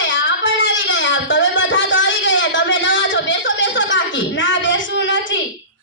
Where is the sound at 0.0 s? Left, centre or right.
Left.